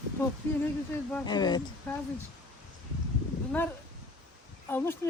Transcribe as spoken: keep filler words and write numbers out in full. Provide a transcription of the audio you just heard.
Topluyor ne güzel bak. Evet. Tazecik. Bunlar almıştım.